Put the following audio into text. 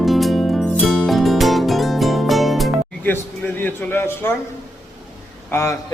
স্কুলে দিয়ে চলে আসলাম। আর।